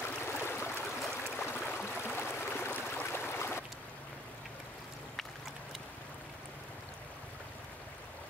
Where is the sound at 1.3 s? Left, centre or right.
Left.